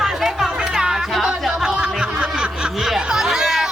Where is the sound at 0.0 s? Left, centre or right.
Centre.